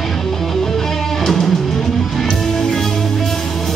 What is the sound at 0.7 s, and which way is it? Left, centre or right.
Music, centre.